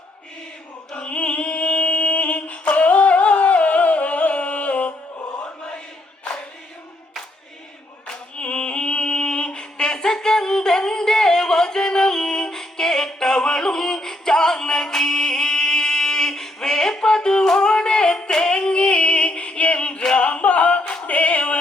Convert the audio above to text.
ഓ ദശകന്ധന്റെ വചനം കേട്ടവളും ജാനകി വേപ്പതുവോടെ തേങ്ങി എൻ രാമ ദേവ.